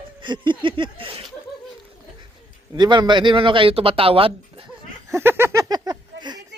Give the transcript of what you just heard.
Hindi man kayo tumatawad.